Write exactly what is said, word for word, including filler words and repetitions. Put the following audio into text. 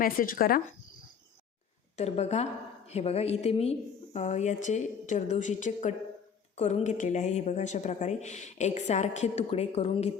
Message करा. तर बघा, हे बघा, इथे मी याचे जरदोशीचे कट करून घेतलेले आहे. हे बघा, अशा प्रकारे एकसारखे तुकडे करून घेतले.